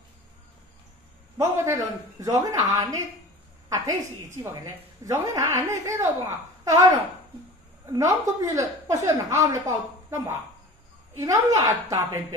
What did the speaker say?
Bangmah thei lou, zong in a han ni, a thei si i chi bang leh. Zong in a han ni thei lou bang a. A no. Nam thupi leh, Pasian ham leh pau nam a. I nam la ta penpen.